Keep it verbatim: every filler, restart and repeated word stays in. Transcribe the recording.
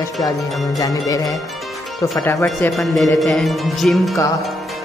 पे आज हमें जाने दे रहे हैं। तो फटाफट से अपन ले लेते हैं जिम का।